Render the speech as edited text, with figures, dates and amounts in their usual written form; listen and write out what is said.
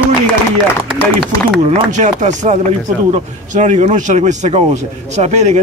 L'unica via per il futuro, non c'è altra strada per il futuro se non riconoscere queste cose, sapere che.